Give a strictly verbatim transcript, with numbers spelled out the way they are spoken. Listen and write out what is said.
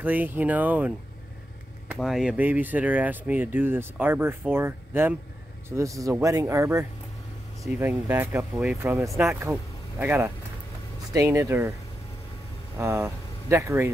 You know, and my babysitter asked me to do this arbor for them. So this is a wedding arbor. See if I can back up away from it. It's not, I gotta stain it or uh, decorate it.